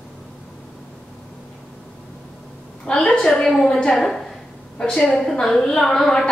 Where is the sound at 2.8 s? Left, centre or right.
Centre.